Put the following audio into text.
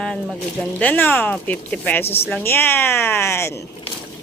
Magaganda no. 50 pesos lang yan.